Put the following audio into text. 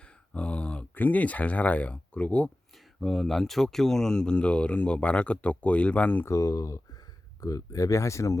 굉장히 잘 살아요. 그리고 난초 키우는 분들은 뭐 말할 것도 없고 일반 그 예배하시는